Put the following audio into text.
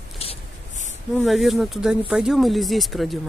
Ну, наверное, туда не пойдем или здесь пройдем.